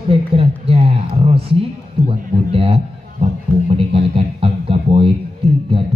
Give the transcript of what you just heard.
Kerasnya Rosi Tuan Muda mampu meninggalkan angka poin 3-2.